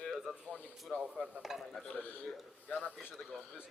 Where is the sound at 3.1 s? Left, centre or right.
Centre.